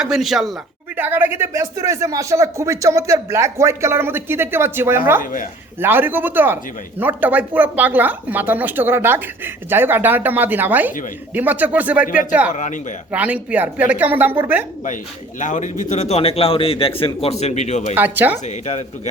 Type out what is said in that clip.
থাকবে ইনশাআল্লাহ। খুবই ডাকাডাকিতে ব্যস্ত রয়েছে মাশাআল্লাহ, খুবই চমৎকার ব্ল্যাক হোয়াইট কালারের মধ্যে কি দেখতে পাচ্ছি ভাই আমরা? লাহোরি ভাইয়া। লাহোরি কবুতর। জি ভাই। নটটা ভাই পুরো পাগলা, মাথা নষ্ট করা ডাক। যাই হোক, আর ডানাটা মাদি না ভাই? জি ভাই। ডিম বাচ্চা করছে ভাই পেয়ারটা? রানিং ভাইয়া। Running pair. পেয়ারটা কেমন দাম পড়বে? ভাই, লাহোরির ভিতরে তো অনেক লাহোরি দেখছেন, করছেন ভিডিও ভাই। আচ্ছা। ঠিক আছে, এটার একটু।